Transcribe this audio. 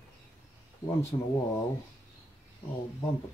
Once in a while, I'll bump it.